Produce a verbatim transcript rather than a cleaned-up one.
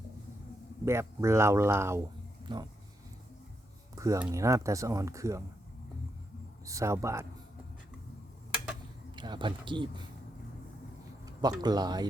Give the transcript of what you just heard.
แบบลาวๆเนาะ เครื่องนี่นะแต่สะออนเครื่อง ซาวบาท ห้าพันกีบ บักหลาย.